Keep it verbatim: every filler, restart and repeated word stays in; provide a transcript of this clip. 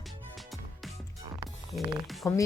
예, 거미.